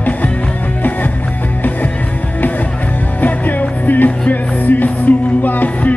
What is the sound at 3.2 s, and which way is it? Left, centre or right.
Music, left.